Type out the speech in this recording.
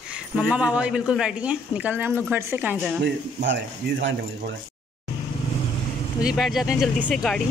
मम्मा बाबा भी बिल्कुल रेडी हैं, निकल रहे हैं हम लोग घर से। कहाँ जाना? तो जी बैठ जाते हैं जल्दी से गाड़ी।